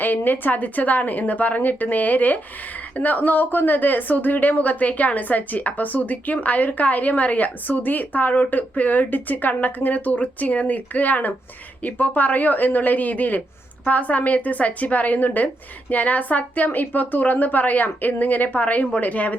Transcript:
എന്നെ ചതിച്ചതാണ് എന്ന് പറഞ്ഞിട്ട് നേരെ നോക്കുന്നത് സുധിയുടെ മുഖത്തേക്കാണ് സച്ചി. അപ്പൊ സുധിക്കും ആ ഒരു കാര്യം അറിയാം. സുധി താഴോട്ട് പേടിച്ച് കണ്ണൊക്കെ ഇങ്ങനെ തുറിച്ചിങ്ങനെ നിൽക്കുകയാണ്, ഇപ്പൊ പറയോ എന്നുള്ള രീതിയിൽ. അപ്പൊ ആ സമയത്ത് സച്ചി പറയുന്നുണ്ട്, ഞാൻ ആ സത്യം ഇപ്പൊ തുറന്ന് പറയാം എന്നിങ്ങനെ പറയുമ്പോൾ രേവതി